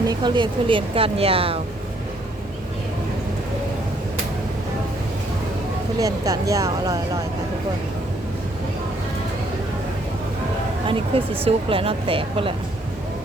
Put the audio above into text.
นี่เขาเรียกทุเรียนก้านยาว ทุเรียนก้านยาวอร่อยๆค่ะทุกคน อันนี้คือสิสุกแล้วเนาะแตกไปแล้ว.